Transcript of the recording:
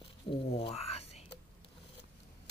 Wasi.